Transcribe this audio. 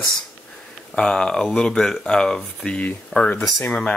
A little bit of the, or the same amount.